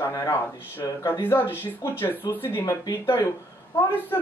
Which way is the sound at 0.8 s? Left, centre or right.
Left.